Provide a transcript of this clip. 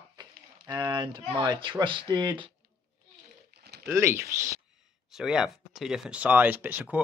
And my trusted leaves. So we have two different size bits of cork.